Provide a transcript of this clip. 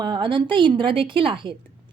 अनंत इंद्र देखील आहेत.